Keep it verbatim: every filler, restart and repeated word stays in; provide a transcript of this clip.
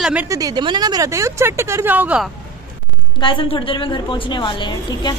मेरे तो दे दे, मैंने ना मेरा तो ये चट कर जाओगा। गाइस हम थोड़ी देर में घर पहुंचने वाले हैं, ठीक है।